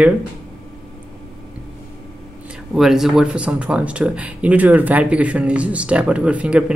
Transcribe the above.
Well, just wait for some time to you need to your verification is just tap at your fingerprint.